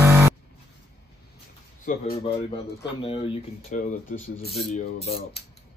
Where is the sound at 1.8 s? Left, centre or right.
Left.